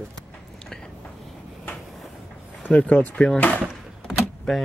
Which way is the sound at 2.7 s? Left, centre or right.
Left.